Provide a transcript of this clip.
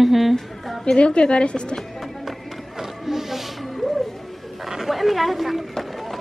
Yo digo que agarres este. Voy a mirar acá.